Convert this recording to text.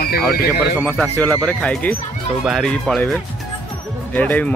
ଆଉ ଟିକେ ପରେ ସମସ୍ତେ ଆସିଗଲା ପରେ ଖାଇକି ସବୁ ବାହାରିକି ପଳେଇବେ। ଏଇଟା ବି।